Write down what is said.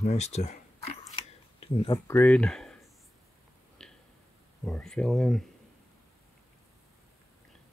Nice to do an upgrade or fill in.